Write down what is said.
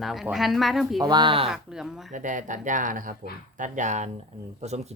น้ำก่อน หันมาทางผี เพราะว่า ผักเหลือมว่ะ แล้วแต่ตัดหญ้านะครับผมตัดหญ้าอันผสมขี้